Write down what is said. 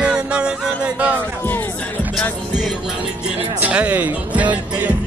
Hey.